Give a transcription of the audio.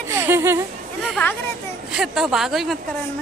भाग रहे थे। तो भागो ही मत करो इनमें।